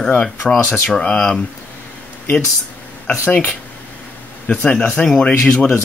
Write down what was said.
Processor. It's, I think, the thing one issues with is